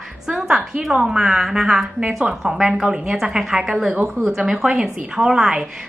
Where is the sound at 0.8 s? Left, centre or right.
Centre.